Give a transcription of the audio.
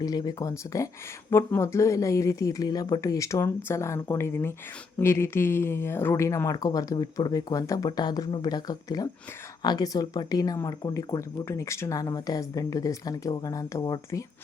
ಕುಡಿಲೇಬೇಕು ಅನಿಸುತ್ತೆ. ಬಟ್ ಮೊದಲು ಎಲ್ಲ ಈ ರೀತಿ ಇರಲಿಲ್ಲ. ಬಟ್ ಎಷ್ಟೊಂದು ಸಲ ಅಂದ್ಕೊಂಡಿದ್ದೀನಿ ಈ ರೀತಿ ರೂಢಿನ ಮಾಡ್ಕೋಬಾರ್ದು, ಬಿಟ್ಬಿಡಬೇಕು ಅಂತ. ಬಟ್ ಆದ್ರೂ ಬಿಡೋಕ್ಕಾಗ್ತಿಲ್ಲ. ಹಾಗೆ ಸ್ವಲ್ಪ ಟೀನ ಮಾಡ್ಕೊಂಡು ಕುಡಿದ್ಬಿಟ್ಟು ನೆಕ್ಸ್ಟು ನಾನು ಮತ್ತು ಹಸ್ಬೆಂಡು ದೇವಸ್ಥಾನಕ್ಕೆ ಹೋಗೋಣ ಅಂತ ಹೊರಟ್ವಿ.